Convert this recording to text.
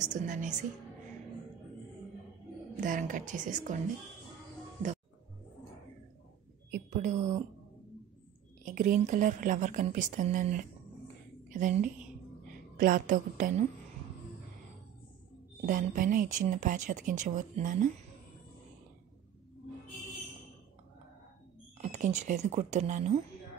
వస్తుందనేసి దారం కట్ చేసేసుకోండి. ఇప్పుడు ఈ green colour flower కనిపిస్తుందని కదండి, క్లాత్తో కుట్టాను. దానిపైన ఈ చిన్న ప్యాచ్ అతికించబోతున్నాను. అతికించలేదు, కుడుతున్నాను.